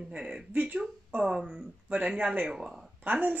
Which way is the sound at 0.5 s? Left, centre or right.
Right.